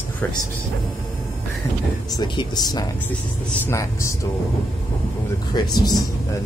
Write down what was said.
Crisps. So they keep the snacks. This is the snack store, all the crisps.